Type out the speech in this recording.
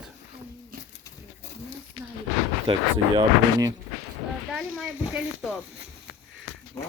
Так, це яблуні. Далі має бути алітоп.